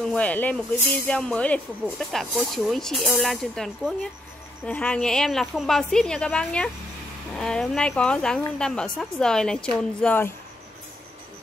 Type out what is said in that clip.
Huệ lên một cái video mới để phục vụ tất cả cô chú anh chị yêu lan trên toàn quốc nhé. Hàng nhà em là không bao ship nha các bác nhé. Hôm nay có dáng hương tam bảo sắc rời này, trồn rời.